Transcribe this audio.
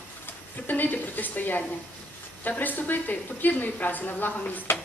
Припинити протистояння та приступити до плідної праці на благо міста.